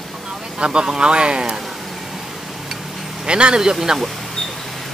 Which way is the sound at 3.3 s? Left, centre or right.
Right.